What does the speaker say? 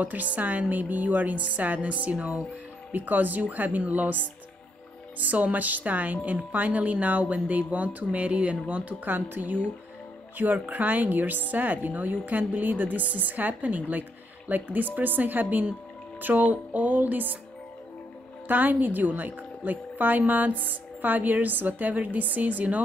Water sign, maybe you are in sadness, you know, because you have been lost so much time, and finally now when they want to marry you and want to come to you, you are crying, you're sad, you know, you can't believe that this is happening. Like this person have been through all this time with you, like 5 months, 5 years, whatever this is, you know.